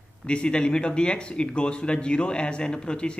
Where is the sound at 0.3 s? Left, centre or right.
Centre.